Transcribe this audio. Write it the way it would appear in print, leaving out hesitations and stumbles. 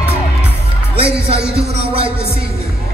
Ladies, how you doing all right this evening?